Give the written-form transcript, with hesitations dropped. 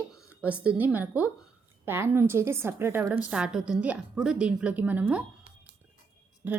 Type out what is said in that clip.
వస్తుంది. మనకు ప్యాన్ నుంచి అయితే సపరేట్ అవ్వడం స్టార్ట్ అవుతుంది. అప్పుడు దీంట్లోకి మనము